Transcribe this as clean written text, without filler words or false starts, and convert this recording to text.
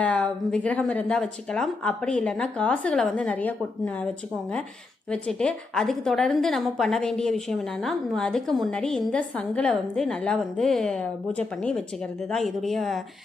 விக்கிரகம் இருந்தால் வச்சுக்கலாம். அப்படி இல்லைன்னா காசுகளை வந்து நிறைய வச்சுக்கோங்க. வச்சுட்டு அதுக்கு தொடர்ந்து நம்ம பண்ண வேண்டிய விஷயம் என்னென்னா, அதுக்கு முன்னாடி இந்த சங்கில் வந்து நல்லா வந்து பூஜை பண்ணி வச்சுக்கிறது தான் இதோடைய.